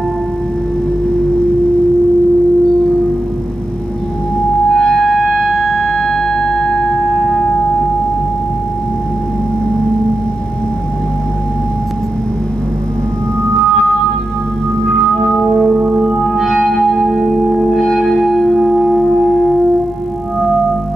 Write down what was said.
(no speech)